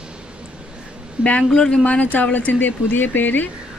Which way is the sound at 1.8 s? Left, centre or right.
Left.